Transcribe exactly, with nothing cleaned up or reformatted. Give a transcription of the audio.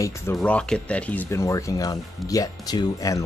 Make the rocket that he's been working on get to and